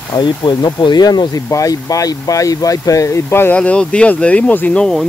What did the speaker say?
Ahí pues no podíamos y bye, bye, bye, bye, bye, dale 2 días le dimos y no.